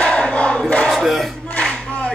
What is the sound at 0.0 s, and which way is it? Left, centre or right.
Crowd, centre.